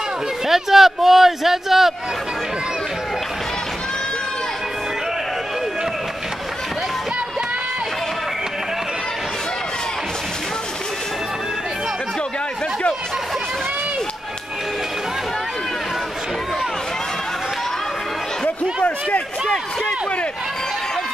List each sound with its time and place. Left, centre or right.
0.5 s speech: centre